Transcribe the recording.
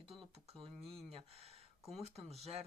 Ідолопоклоніння, комусь там жертви.